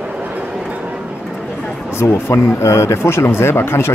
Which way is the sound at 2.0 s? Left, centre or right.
Left.